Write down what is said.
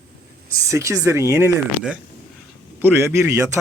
8'lerin yenilerinde buraya bir yatak